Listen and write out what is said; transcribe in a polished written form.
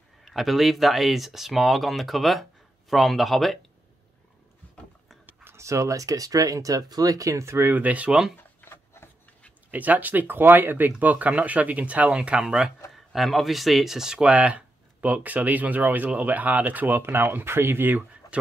I believe that is Smaug on the cover from The Hobbit. So let's get straight into flicking through this one. It's actually quite a big book. I'm not sure if you can tell on camera. Obviously it's a square book, so these ones are always a little bit harder to open out and preview to